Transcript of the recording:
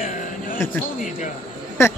你要聪明点。